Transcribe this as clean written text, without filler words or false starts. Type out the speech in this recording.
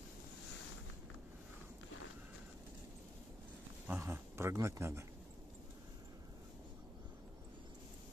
Ага, прогнать надо.